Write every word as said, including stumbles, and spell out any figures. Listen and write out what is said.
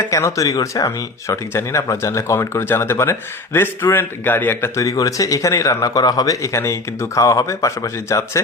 কেন তৈরি করেছে আমি সঠিক জানি না, আপনারা জানলে কমেন্ট করে জানাতে পারেন। রেস্টুরেন্ট গাড়ি একটা তৈরি করেছে, এখানেই রান্না করা হবে, এখানেই কিন্তু খাওয়া হবে, পাশাপাশি যাচ্ছে।